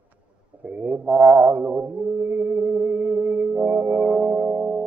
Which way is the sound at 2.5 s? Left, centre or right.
Centre.